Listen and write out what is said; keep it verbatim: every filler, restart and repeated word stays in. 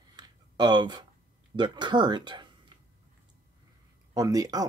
of the current on the output.